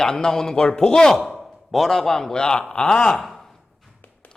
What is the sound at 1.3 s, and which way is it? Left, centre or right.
A man's voice, centre.